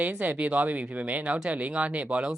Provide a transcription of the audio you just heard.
40ပြည့်သွားပြီဖြစ်ပေမဲ့နောက်ထပ်၄-5နှစ်ဘောလုံး